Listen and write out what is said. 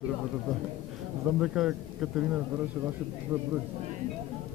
Треба да. Знам дека Катерина збореше вашиот број.